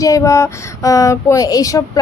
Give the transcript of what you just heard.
বা এইসব।